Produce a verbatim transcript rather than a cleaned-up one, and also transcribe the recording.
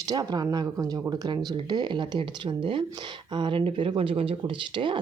அப்புறம் அண்ணாவுக்கு கொஞ்சம் கொடுக்குறேன்னு சொல்லிட்டு எல்லாத்தையும் எடுத்துகிட்டு வந்து ரெண்டு பேரும் கொஞ்சம் கொஞ்சம் குடிச்சிட்டு.